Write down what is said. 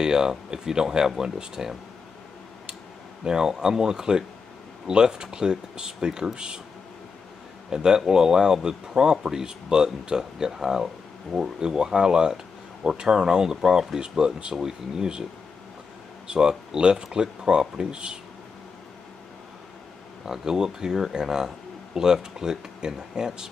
If you don't have Windows 10. Now I'm going to left click speakers, and that will allow the properties button to get highlighted. It will highlight or turn on the properties button so we can use it. So I left click properties. I go up here and I left click enhancement.